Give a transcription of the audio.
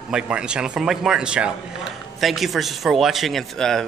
Mike Martin's channel from Mike Martin's channel. Thank you for watching and